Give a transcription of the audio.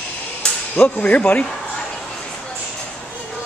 Look over here, buddy.